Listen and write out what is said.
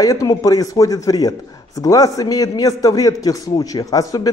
Поэтому происходит вред. Сглаз имеет место в редких случаях, особенно.